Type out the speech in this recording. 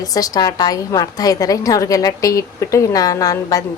ಕೆಲಸ ಸ್ಟಾರ್ಟ್ ಆಗಿ ಮಾಡ್ತಾ ಇದ್ದಾರೆ. ಇನ್ನು ಅವ್ರಿಗೆಲ್ಲ ಟೀ ಇಟ್ಬಿಟ್ಟು ಇನ್ನು ನಾನು ಬಂದೆ.